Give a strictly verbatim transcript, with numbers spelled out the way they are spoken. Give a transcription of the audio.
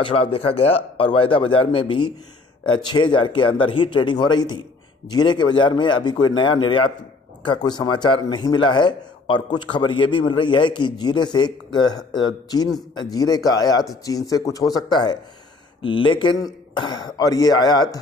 चढ़ाव देखा गया और वायदा बाजार में भी छह हज़ार के अंदर ही ट्रेडिंग हो रही थी। जीरे के बाजार में अभी कोई नया निर्यात का कोई समाचार नहीं मिला है और कुछ खबर ये भी मिल रही है कि जीरे से चीन जीरे का आयात चीन से कुछ हो सकता है, लेकिन और ये आयात।